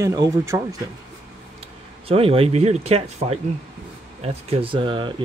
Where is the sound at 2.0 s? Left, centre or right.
Right.